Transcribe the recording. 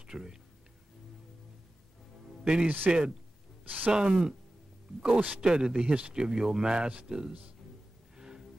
Then he said, "Son, go study the history of your masters.